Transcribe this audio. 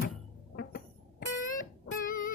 (no speech)